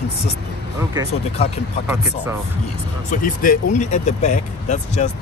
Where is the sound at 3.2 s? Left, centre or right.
Left.